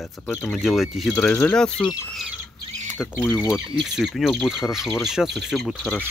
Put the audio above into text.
Поэтому делайте гидроизоляцию такую вот, и все, пенек будет хорошо вращаться, все будет хорошо.